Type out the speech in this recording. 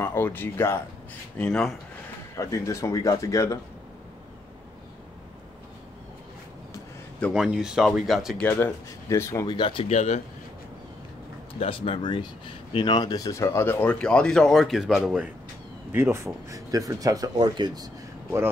My OG got, you know? I think this one we got together. The one you saw we got together. This one we got together. That's memories. You know, this is her other orchid. All these are orchids, by the way. Beautiful. Different types of orchids. What else?